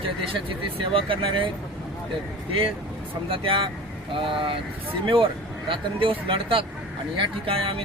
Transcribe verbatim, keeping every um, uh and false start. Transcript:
देशाची ते सेवा करणारे आहेत. ते- ते समजा त्या अ, सीमेवर रात्रंदिवस लढतात आणि या ठिकाणी आम्ही.